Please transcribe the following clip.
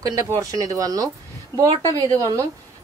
Portion ഇത് വന്നു, bottom ഇത് വന്നു.